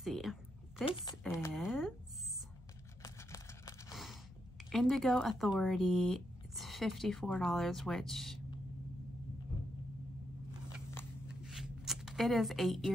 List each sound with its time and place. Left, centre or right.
0.0 s a sound: centre
0.8 s speech: centre
1.3 s speech: centre
3.0 s scissors: centre
4.6 s speech: centre
10.9 s a sound: centre